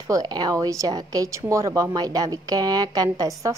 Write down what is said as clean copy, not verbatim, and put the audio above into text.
ធ្វើឲ្យចាកេរ្តិ៍ឈ្មោះរបស់ម៉ៃដាវិកាកាន់តែសុះ។